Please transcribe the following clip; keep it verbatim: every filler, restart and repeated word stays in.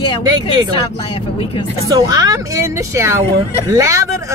They Yeah, we couldn't giggling. stop laughing. We couldn't stop laughing. So I'm in the shower, lathered.